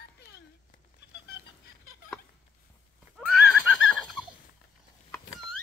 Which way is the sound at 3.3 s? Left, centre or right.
Centre.